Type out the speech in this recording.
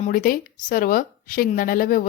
ते सर्व शेंगदाण्याला व्यवस्थित.